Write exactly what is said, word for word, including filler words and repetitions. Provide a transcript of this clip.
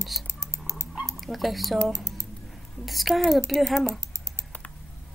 Okay, so this guy has a blue hammer.